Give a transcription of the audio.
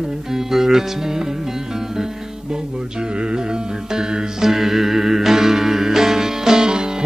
Gurbet mi balacın kızı?